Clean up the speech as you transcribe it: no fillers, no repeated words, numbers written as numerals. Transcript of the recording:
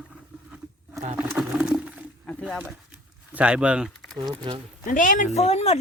ปลาไปกินแล้ว เอาคือเอาบัด สายเบิง เออพี่น้อง นั่นเด้มันฟื้นหมด